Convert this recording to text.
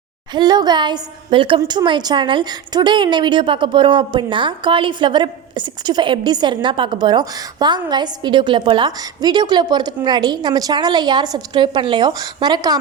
Hello guys, welcome to my channel. Today என்ன video பார்க்க போகிறோம் அப்படின்னா, காலிஃப்ளவர் 65 எப்படி செய்யறதுனா பார்க்க போகிறோம். வாங்க guys, வீடியோக்குள்ளே போகலாம். வீடியோக்குள்ளே போகிறதுக்கு முன்னாடி நம்ம சேனலை யார் சப்ஸ்கிரைப் பண்ணலையோ மறக்காம.